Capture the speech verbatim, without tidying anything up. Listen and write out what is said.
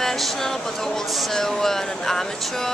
Professional, but also an amateur.